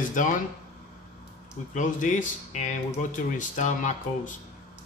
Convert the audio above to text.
It's done. We close this and we go to reinstall macOS.